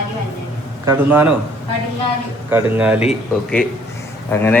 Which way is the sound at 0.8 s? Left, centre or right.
Centre.